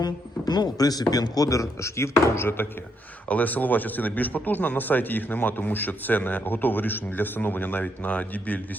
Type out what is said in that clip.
Ну, в принципі, енкодер, шків то вже таке. Але силова частина більш потужна. На сайті їх нема, тому що це не готове рішення для встановлення навіть на DBL.